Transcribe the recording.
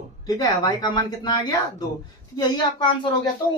ठीक है, y का मान कितना आ गया 2। तो यही आपका आंसर हो गया। तो।